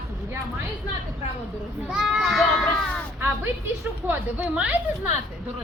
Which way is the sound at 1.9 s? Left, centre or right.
Centre.